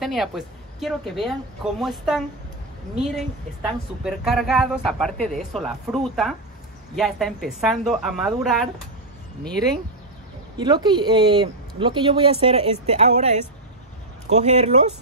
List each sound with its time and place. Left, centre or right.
0.0 s speech: centre
4.0 s speech: centre
10.6 s speech: centre